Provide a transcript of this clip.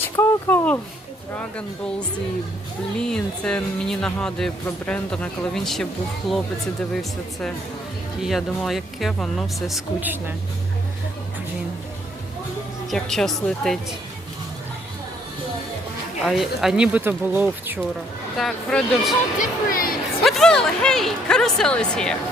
Коко! Dragon Ball Z. Блін, це мені нагадує про Брендона, коли він ще був хлопець і дивився це. І я думала, яке воно все скучне. Блін, як час летить. А нібито було вчора. Так, продовж. Different. But well, hey, carousel is here.